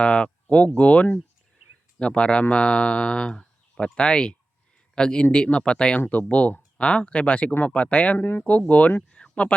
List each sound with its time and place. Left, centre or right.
0.0 s speech: centre
8.2 s speech: left
9.0 s a sound: centre